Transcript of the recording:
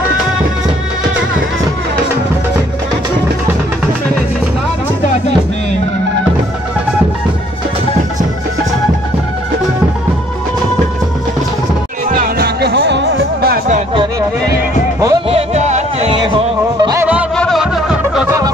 भोले जाते हो। मैं रोज रोज तुमको।